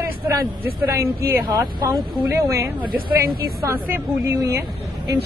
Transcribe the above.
इस तरह जिस तरह इनकी ये हाथ पांव फूले हुए हैं और जिस तरह इनकी सांसें फूली हुई हैं, इन।